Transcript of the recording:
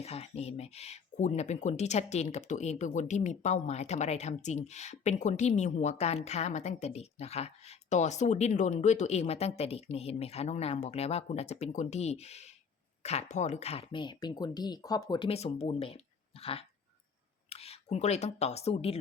คะนี่เห็นไหมคุณนะเป็นคนที่ชัดเจนกับตัวเอง เป็นคนที่มีเป้าหมายทำอะไรทำจริง เป็นคนที่มีหัวการค้ามาตั้งแต่เด็กนะคะ ต่อสู้ดิ้นรนด้วยตัวเองมาตั้งแต่เด็กเนี่ยเห็นไหมคะน้องนางบอกแล้วว่าคุณอาจจะเป็นคนที่ ขาดพ่อหรือขาดแม่ เป็นคนที่ครอบครัวที่ไม่สมบูรณ์แบบนะคะ คุณก็เลยต้องต่อสู้ดิ้น